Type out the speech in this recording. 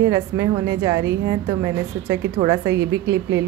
रस्में होने जा रही हैं, तो मैंने सोचा कि थोड़ा सा ये भी क्लिप ले लूँ।